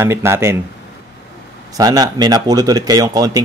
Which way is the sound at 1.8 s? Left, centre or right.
Centre.